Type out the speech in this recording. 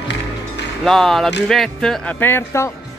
La buvette aperta.